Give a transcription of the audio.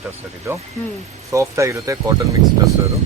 ಟಸರ್ ಇದು. ಸಾಫ್ಟ್ ಆಗಿರುತ್ತೆ, cotton mix ಟಸರು.